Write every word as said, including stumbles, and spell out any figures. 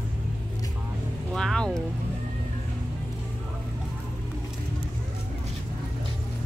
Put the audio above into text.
Wow.